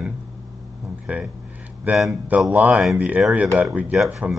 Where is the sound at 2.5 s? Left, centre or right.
Right.